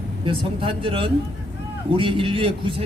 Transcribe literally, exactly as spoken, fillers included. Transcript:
성탄절은 우리 인류의 구세.